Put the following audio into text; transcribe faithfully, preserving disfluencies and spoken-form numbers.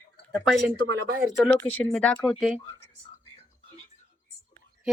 तर पहिल्यांदा तुम्हाला बाहेरचं लोकेशन मी दाखवते. हे.